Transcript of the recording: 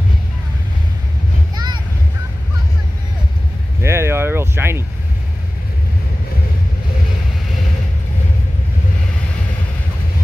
Yeah, they are. They're real shiny.